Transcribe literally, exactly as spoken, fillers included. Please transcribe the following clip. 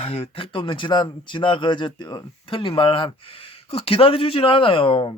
아유, 택도 없는 지난 지나 그 저 틀린 말 한 그 기다려주질 않아요.